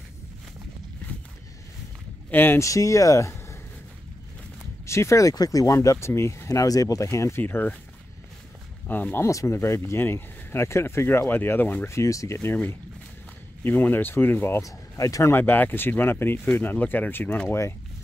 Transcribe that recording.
And she fairly quickly warmed up to me, and I was able to hand feed her almost from the very beginning. And I couldn't figure out why the other one refused to get near me, even when there was food involved. I'd turn my back and she'd run up and eat food, and I'd look at her and she'd run away.